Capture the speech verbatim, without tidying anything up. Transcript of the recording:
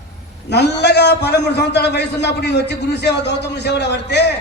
నల్లగా పదమూడు సంవత్సరాల వయసు ఉన్నప్పుడు వచ్చి గురుసేవ గౌతముని సేవలో పడితే.